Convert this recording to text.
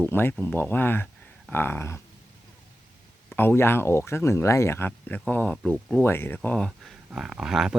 ลูกไหมผมบอกว่า เอายางออกสัก1 ไร่อะครับ แล้วก็ปลูกกล้วยแล้วก็ หา